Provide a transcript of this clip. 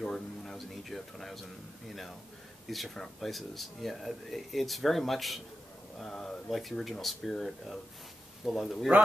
Jordan, when I was in Egypt, when I was in, you know, these different places. Yeah, it's very much like the original spirit of the lug that we were.